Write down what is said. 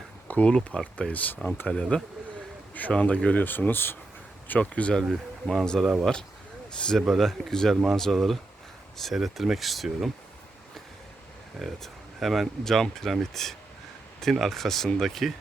Kuğulu Park'tayız Antalya'da. Şu anda görüyorsunuz çok güzel bir manzara var. Size böyle güzel manzaraları seyrettirmek istiyorum. Evet, hemen cam piramidin arkasındaki.